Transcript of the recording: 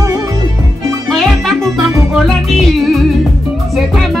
Oye bangu bangu olani. C'est.